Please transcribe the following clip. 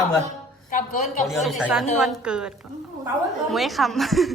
กำเกิน กำเกิน สุขสันต์วันเกิด เหมยคำ